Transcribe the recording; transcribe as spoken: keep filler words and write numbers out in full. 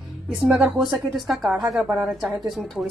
इसमें अगर हो सके तो इसका काढ़ा अगर बनाना चाहें तो इसमें थोड़ी।